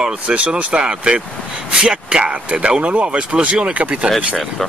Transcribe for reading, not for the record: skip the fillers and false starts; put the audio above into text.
Forze sono state fiaccate da una nuova esplosione capitalista. Certo.